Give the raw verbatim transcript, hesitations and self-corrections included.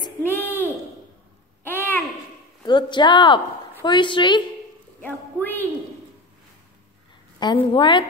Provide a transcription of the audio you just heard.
Knee. And. Good job. Who is she? The queen. And where?